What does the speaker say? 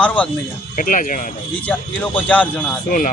મારવા જ મળ્યા. કેટલા જણા હતા? એ લોકો ચાર જણા હતા. શું નામ?